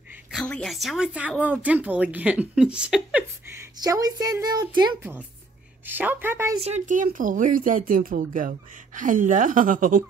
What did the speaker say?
Kaleah, show us that little dimple again. Show us that little dimples. Show Popeyes your dimple. Where's that dimple go? Hello.